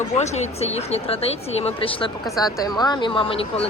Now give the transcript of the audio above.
Обожнюють, це їхні традиції. Ми прийшли показати мамі. Мама ніколи.